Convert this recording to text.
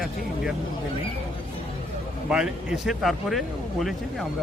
আছে, ইন্ডিয়ার মধ্যে নেই। বাইরে এসে তারপরে ও বলেছে যে আমরা।